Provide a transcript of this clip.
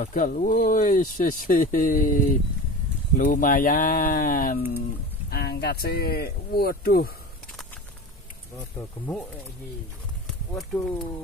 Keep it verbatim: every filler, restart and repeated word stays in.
Gagal. Woi, sisi. Lumayan. Angkat sih. Waduh. Rada gemuk iki. Waduh.